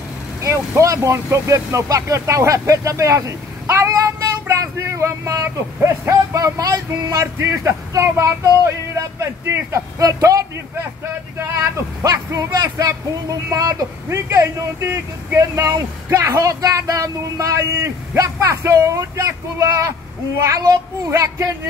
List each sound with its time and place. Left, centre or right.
0.4 s a man's voice: right
12.0 s speech: right
14.0 s speech: right